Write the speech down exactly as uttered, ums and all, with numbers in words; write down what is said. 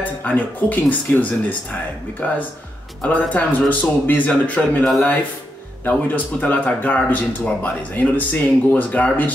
And your cooking skills in this time, because a lot of times we're so busy on the treadmill of life that we just put a lot of garbage into our bodies. And you know the saying goes, garbage.